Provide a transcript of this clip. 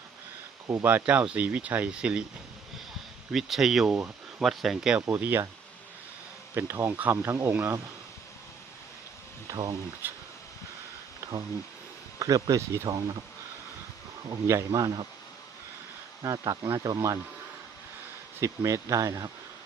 ครูบาเจ้าศรีวิชัยสิริ วิชโยครับวัดแสงแก้วโพธิญาณ เป็นทองคำทั้งองค์นะครับ เป็นทอง เคลือบด้วยสีทองนะครับ องค์ใหญ่มากนะครับ หน้าตักน่าจะประมาณ 10 เมตรได้นะครับ